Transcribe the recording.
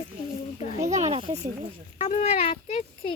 এই যে আমার হাতে ছিল, আমার হাতে।